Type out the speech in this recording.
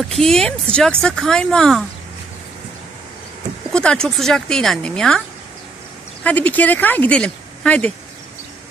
Bakayım, sıcaksa kayma. O kadar çok sıcak değil annem ya. Hadi bir kere kay gidelim. Hadi.